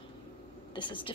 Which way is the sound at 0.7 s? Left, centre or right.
Centre.